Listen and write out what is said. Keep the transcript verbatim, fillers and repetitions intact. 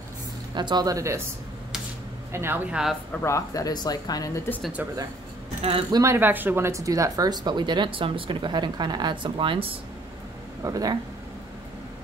That's all that it is. And now we have a rock that is like kinda in the distance over there. And we might have actually wanted to do that first, but we didn't. So I'm just gonna go ahead and kinda add some lines over there.